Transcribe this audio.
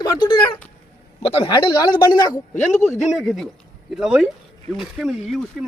పడుతుంటున్నాడు. మొత్తం హ్యాండిల్ కాలేదు బండి నాకు. ఎందుకు దీన్ని ఇదిగో ఇట్లా పోయి ఈ ఉసుక మీద.